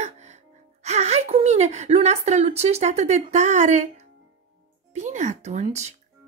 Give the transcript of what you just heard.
Hai cu mine, luna strălucește atât de tare! Bine atunci.